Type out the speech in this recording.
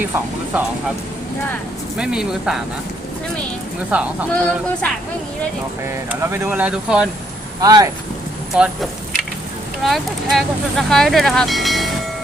ของมือสองครับ ใช่ ไม่มีมือสามนะ ไม่มี มือสองสอง มือมือสามไม่มีเลยดิ โอเค เดี๋ยวเราไปดูเลยทุกคน ไปกด ไลค์กดแชร์กด subscribe ด้วยนะครับ